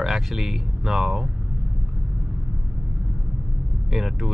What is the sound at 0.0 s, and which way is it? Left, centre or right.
Speech, centre.